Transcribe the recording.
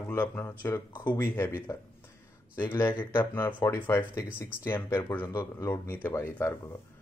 আপনার হচ্ছে খুবই হেভি তার। তো এগুলো এক একটা আপনার 45 থেকে 60 অ্যাম্পিয়ার পর্যন্ত লোড নিতে পারি তারগুলো।